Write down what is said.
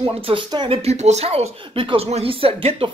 Wanted to stand in people's house because when he said get the